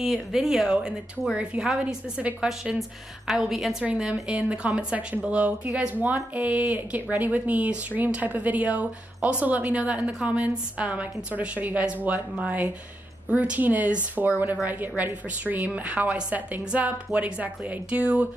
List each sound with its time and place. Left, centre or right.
0.0 s a woman's voice: centre
3.8 s speech: centre